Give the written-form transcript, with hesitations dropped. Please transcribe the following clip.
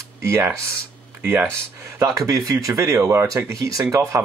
Yes, yes. That could be a future video where I take the heatsink off, have